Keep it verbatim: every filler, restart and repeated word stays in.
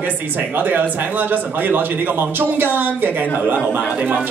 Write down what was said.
嘅事情，我哋又請啦 Justin 可以攞住呢個望中間嘅鏡頭啦，好嘛？我哋望。